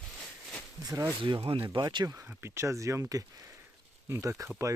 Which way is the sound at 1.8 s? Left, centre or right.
Right.